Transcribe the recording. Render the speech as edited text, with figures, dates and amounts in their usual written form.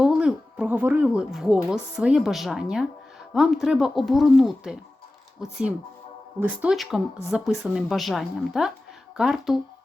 Проговорили вголос своє бажання, вам треба обгорнути оцим листочком з записаним бажанням, да, карту.